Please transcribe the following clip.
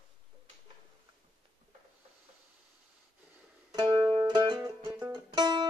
(no speech)